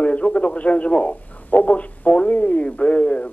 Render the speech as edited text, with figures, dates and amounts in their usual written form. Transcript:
Ελληνισμό και τον χριστιανισμό. Όπως πολλοί